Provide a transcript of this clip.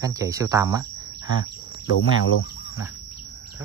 Các anh chị sưu tầm á ha, đủ màu luôn nè.